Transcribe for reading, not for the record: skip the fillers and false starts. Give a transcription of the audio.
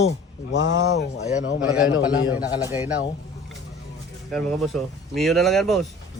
Wow, ayan oh, may ano Nakalagay na, Mio. pala, may nakalagay na oh. Yan mga boss oh. Mio na lang yan, boss.